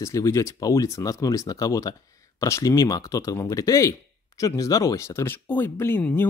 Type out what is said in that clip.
Если вы идете по улице, наткнулись на кого-то, прошли мимо, а кто-то вам говорит: «Эй, что ты не здороваешься?» Ты говоришь: «Ой, блин, не